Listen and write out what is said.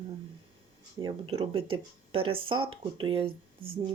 Я буду робити пересадку, то я зніму.